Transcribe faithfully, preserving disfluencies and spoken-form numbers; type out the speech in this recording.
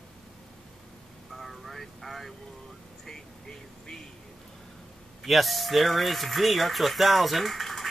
All right, I will take a V. Yes, there is V. You're up to a thousand.